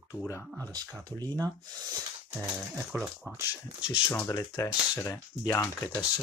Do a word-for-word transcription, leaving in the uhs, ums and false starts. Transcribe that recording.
Alla scatolina, eh, eccola qua, ci sono delle tessere bianche e tessere.